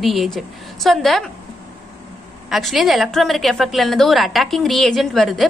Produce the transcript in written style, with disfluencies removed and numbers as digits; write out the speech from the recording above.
Reagent. So அந்த actually இந்த electromeric எஃபெக்ட்ல இருந்து ஒரு அட்டாக்கிங் ரீஏஜென்ட் வருது.